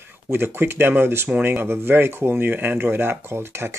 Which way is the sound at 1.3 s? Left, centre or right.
Right.